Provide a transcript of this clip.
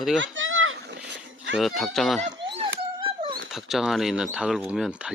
어디가? 저 닭장 안에 있는 닭을 보면.